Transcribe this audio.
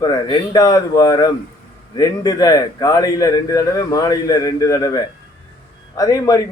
அப்புறம் ரெண்டாவது வாரம் காலையில் 2 தடவை, மாலையில் 2 தடவை. அதே மாதிரி.